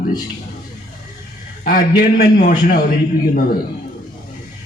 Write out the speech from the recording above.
ഉദ്ദേശിക്കുന്നത്. ആ അഡ്ജേൺമെന്റ് മോഷൻ അവതരിപ്പിക്കുന്നത്.